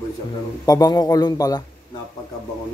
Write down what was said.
Siya, pero Pabango kolon pala. Napakabango.